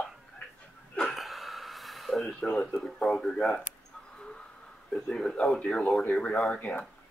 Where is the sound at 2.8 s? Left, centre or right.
Centre.